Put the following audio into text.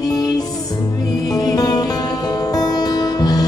Сміх.